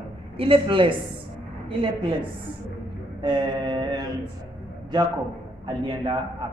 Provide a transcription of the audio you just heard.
Ile place Jacob alienda.